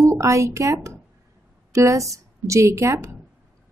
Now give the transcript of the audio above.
2i cap plus j cap.